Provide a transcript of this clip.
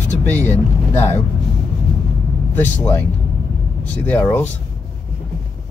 To be in now this lane. See the arrows?